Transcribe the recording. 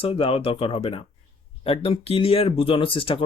যাওয়ার দরকার হবে না, একদম ক্লিয়ার বোঝানোর চেষ্টা করব।